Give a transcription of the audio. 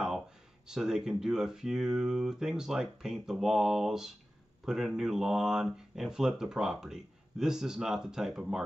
So they can do a few things like paint the walls, put in a new lawn, and flip the property. This is not the type of market.